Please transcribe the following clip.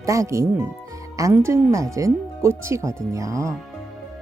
딱인 앙증맞은 꽃이거든요.